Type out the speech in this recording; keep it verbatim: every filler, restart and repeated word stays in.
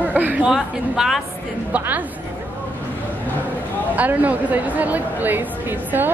In Boston. Boston. I don't know, because I just had like Blaze Pizza.